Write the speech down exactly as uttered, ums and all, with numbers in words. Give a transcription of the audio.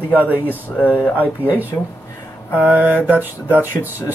The other is uh, I P A, so uh, that, that should